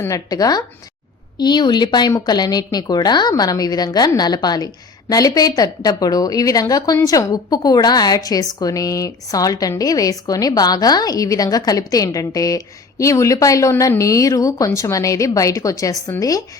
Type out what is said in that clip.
ఉన్నట్టుగా ఈ ఉల్లిపాయ ముక్కలన్నిటిని కూడా మనం ఈ విధంగా నలపాలి. నలిపేటప్పుడు ఈ విధంగా కొంచెం ఉప్పు కూడా యాడ్ చేసుకొని, సాల్ట్ అండి వేసుకొని బాగా ఈ విధంగా కలిపితే ఏంటంటే ఈ ఉల్లిపాయలో ఉన్న నీరు కొంచెం అనేది బయటకు వచ్చేస్తుంది.